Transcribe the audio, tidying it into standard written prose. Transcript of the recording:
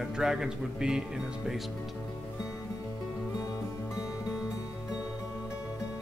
That dragons would be in his basement.